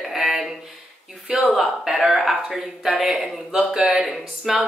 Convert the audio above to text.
And you feel a lot better after you've done it, and you look good and you smell